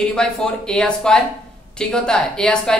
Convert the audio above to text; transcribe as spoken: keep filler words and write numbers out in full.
Three by four a square, ठीक होता है, ए स्क्वायर।